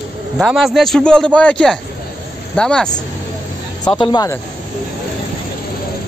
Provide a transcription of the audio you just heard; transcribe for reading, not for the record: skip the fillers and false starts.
Damas necha pul bo'ldi, boy aka? Damas sotilmadi.